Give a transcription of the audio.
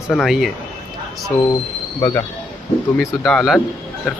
असं नाही आहे. सो बघा, तुम्हीसुद्धा आलात तर.